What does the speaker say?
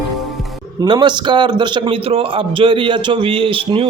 નમસ્કાર દર્શક મિત્રો, આપ જોઈ રહ્યા છો વીએસ ન્યૂઝ.